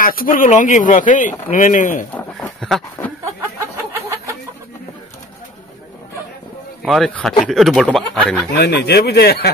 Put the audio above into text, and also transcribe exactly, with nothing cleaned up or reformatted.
आसुगुर गोलावनो गेब्रुवाखै नुबाय नोङो। मारै खाथेखो ओरै बलथबा आरो नै नै जेबो जाया।